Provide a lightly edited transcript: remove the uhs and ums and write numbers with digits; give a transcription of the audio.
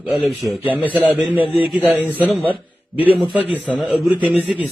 Öyle bir şey yok. Yani mesela benim evde iki tane insanım var. Biri mutfak insanı, öbürü temizlik insanı.